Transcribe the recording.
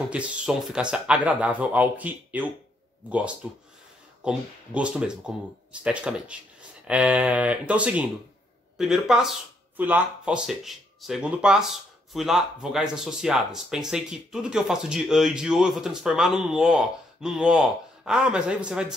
Com que esse som ficasse agradável ao que eu gosto, como gosto mesmo, como esteticamente. Então, seguindo, primeiro passo, fui lá, falsete. Segundo passo, fui lá, vogais associadas. Pensei que tudo que eu faço de A e de O eu vou transformar num O, num O. Ah, mas aí você vai